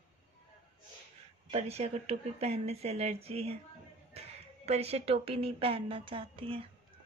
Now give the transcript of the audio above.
परीक्षा को टोपी पहनने से एलर्जी है। परीक्षा टोपी नहीं पहनना चाहती है।